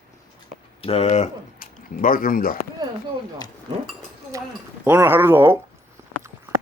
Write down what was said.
네, 맛있습니다. 오늘 하루도.